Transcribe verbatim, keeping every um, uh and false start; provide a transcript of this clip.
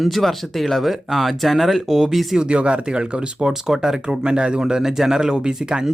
അഞ്ച് വർഷത്തെ ഇളവ് general O B C ഉദ്യോഗാർത്ഥികൾക്ക്. ഒരു sports quota recruitment ആയതുകൊണ്ട് തന്നെ general O B സിക്ക്.